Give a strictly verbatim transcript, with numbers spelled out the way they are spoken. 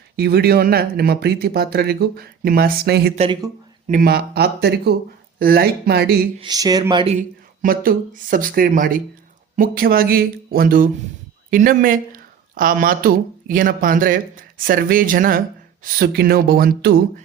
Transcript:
ಈ ವಿಡಿಯೋವನ್ನು ನಿಮ್ಮ ಪ್ರೀತಿ ಪಾತ್ರರಿಗೂ, ನಿಮ್ಮ ಸ್ನೇಹಿತರಿಗೂ, ನಿಮ್ಮ ಆಪ್ತರಿಗೂ ಲೈಕ್ ಮಾಡಿ, ಶೇರ್ ಮಾಡಿ ಮತ್ತು ಸಬ್ಸ್ಕ್ರೈಬ್ ಮಾಡಿ. ಮುಖ್ಯವಾಗಿ ಒಂದು ಇನ್ನೊಮ್ಮೆ ಆ ಮಾತು ಏನಪ್ಪ ಅಂದರೆ, ಸರ್ವೇ ಜನ ಸುಖಿನೋ ಭವಂತು.